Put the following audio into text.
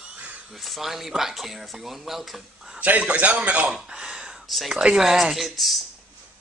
We're finally back here, everyone. Welcome. Shane's got his helmet on. Got in your Safety first, head. kids.